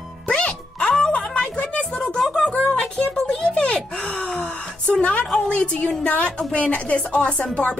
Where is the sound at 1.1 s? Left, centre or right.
Left.